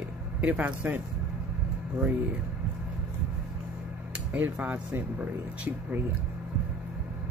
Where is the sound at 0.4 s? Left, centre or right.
Right.